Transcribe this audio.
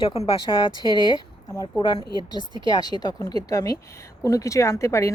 যখন বাসা ছেড়ে আমার পুরান অ্যাড্রেস থেকে আসি তখন কিন্তু আমি কোনো কিছু আনতে পারি না।